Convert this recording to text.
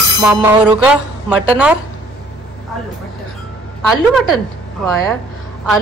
मामा औरों का मटन और आलू मटन। वाह यार।